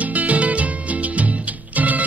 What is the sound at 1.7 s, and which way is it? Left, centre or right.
Music, right.